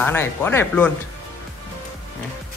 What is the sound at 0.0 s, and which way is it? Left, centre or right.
Speech, centre.